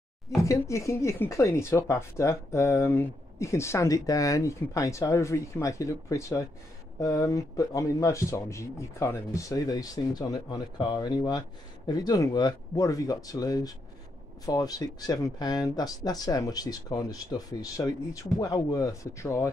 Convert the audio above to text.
You can clean it up after. You can sand it down, you can paint over it, you can make it look pretty. But I mean, most times you can't even see these things on a car anyway. If it doesn't work, what have you got to lose? £5, £6, £7. That's how much this kind of stuff is. So it's well worth a try.